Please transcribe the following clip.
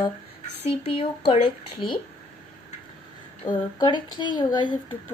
CPU correctly. You guys have to